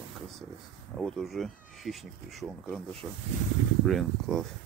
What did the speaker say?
Красавец. А вот уже хищник пришел на карандаша. Блин, класс.